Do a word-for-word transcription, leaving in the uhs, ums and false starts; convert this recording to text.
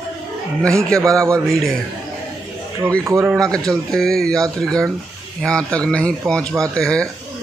नहीं के बराबर भीड़ है, क्योंकि कोरोना के चलते यात्रीगण यहाँ तक नहीं पहुँच पाते हैं।